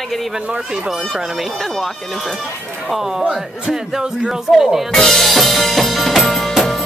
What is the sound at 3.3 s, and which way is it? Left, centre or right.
A man's voice, centre.